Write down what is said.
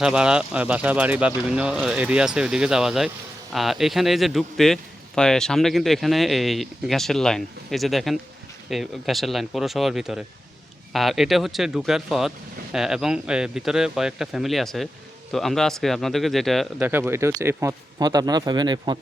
বাসা বাড়ি বা বিভিন্ন এরিয়া আছে, ওইদিকে যাওয়া যায়। আর এখানে এই যে ঢুকতে সামনে কিন্তু এখানে এই গ্যাসের লাইন, এই যে দেখেন এই গ্যাসের লাইন পৌরসভার ভিতরে। আর এটা হচ্ছে ঢুকার পথ এবং ভিতরে কয়েকটা ফ্যামিলি আছে। তো আমরা আজকে আপনাদেরকে যেটা দেখাবো এটা হচ্ছে এই পথ আপনারা পাবেন, এই পথ।